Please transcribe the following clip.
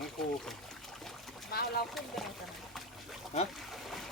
ครู มาเราขึ้นไปไหนกัน ฮะ